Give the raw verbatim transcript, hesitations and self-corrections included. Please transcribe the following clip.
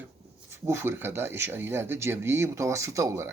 Bu fırkada Eş'ariler de Cebriye-i mutavassıta olarak.